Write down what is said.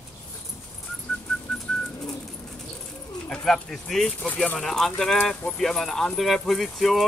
Er klappt es nicht, probieren wir eine andere Position.